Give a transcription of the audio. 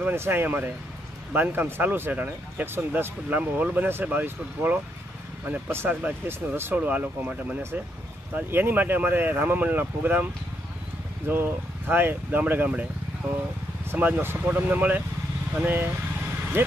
કરવાની છે. અહીંયા અમારે બાંધકામ ચાલુ છે. ટાણે 110 ફૂટ લાંબો હોલ બને છે, 22 ફૂટ પહોળો અને 50 બાય 30નું રસોડું આ લોકો માટે બને છે. તો એની માટે અમારે રામામંડળના પ્રોગ્રામ જો થાય ગામડે ગામડે તો સમાજનો સપોર્ટ અમને મળે અને જે.